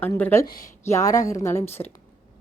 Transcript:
அன்பர்கள் யாராக இருந்தாலும் சரி.